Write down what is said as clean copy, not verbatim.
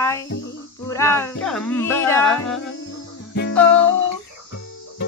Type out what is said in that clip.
Pura vida. Oh.